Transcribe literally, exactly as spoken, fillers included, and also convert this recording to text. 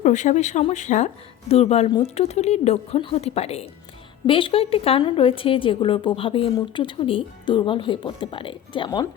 প্রস্রাবের সমস্যা দুর্বল মূত্রথলির লক্ষণ হতে পারে। বেশ কয়েকটি কারণ রয়েছে যেগুলোর প্রভাবে মূত্রথলি দুর্বল হয়ে পড়তে পারে, যেমন।